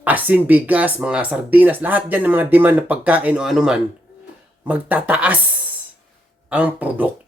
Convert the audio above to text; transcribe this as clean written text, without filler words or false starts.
Asin, bigas, mga sardinas, lahat dyan ng mga demand na pagkain o anuman, magtataas ang produkto.